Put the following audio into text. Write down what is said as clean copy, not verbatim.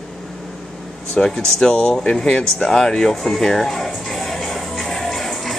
So I could still enhance the audio from here.